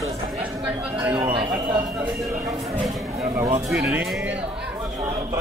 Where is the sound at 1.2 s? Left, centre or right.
Right.